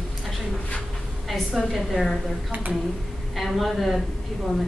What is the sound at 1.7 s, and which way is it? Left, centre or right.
Speech, centre.